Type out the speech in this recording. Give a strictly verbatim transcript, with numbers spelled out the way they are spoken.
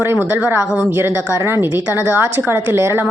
முறை முதல்வராகவும் இருந்த கருணாநிதி தனது ஆட்சிக் காலத்தில் ஏராளமான.